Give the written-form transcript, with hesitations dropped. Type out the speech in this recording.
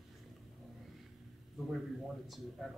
the way we wanted to at